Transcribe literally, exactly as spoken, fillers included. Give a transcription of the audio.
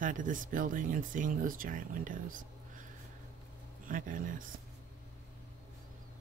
Of this building and seeing those giant windows. My goodness.